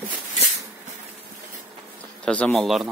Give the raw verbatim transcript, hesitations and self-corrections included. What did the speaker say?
Təzə malların.